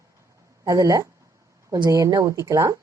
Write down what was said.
அதில் கொஞ்சம் எண்ணெய் ஊற்றிக்கலாம்.